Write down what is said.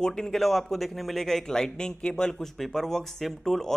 14 के अलावा आपको देखने मिलेगा एक लाइटनिंग केबल, कुछ paper work, SIM tool और।